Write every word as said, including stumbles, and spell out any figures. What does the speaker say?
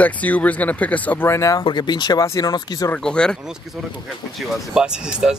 Sexy Uber is gonna pick us up right now porque pinche Basi no nos quiso recoger. No nos quiso recoger, pinche Basi. Basi, si estás